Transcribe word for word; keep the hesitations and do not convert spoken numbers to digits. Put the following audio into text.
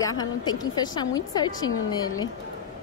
Garra não tem que fechar muito certinho nele.